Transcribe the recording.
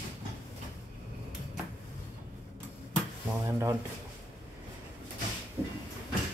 Now I am done.